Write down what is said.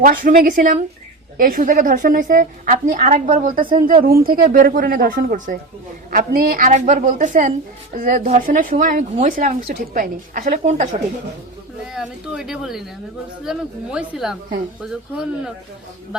ওয়াশরুমে গেছিলাম, এই সুযোগে ধর্ষণ হয়েছে। আপনি আরেকবার বলতেছেন যে রুম থেকে বের করে নিয়ে ধর্ষণ করছে। আপনি আরেকবার বলতেছেন যে ধর্ষণের সময় আমি ঘুমোইছিলাম, আমি কিছু ঠিক পাইনি। আসলে কোনটা সঠিক? মানে আমি তো ওইটাই বলি না, আমি বলছি যে আমি ঘুমোইছিলাম। হ্যাঁ। ও যখন।